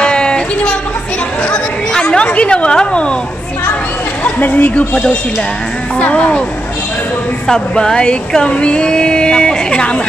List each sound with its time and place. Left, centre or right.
0.0 s a sound: centre
4.2 s speech: left
5.9 s a woman's voice: left
7.4 s a woman's voice: centre